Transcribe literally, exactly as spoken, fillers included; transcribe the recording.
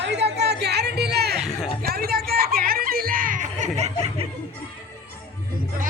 கவிதாக்கா guarantee இல்ல, கவிதாக்கா guarantee இல்ல.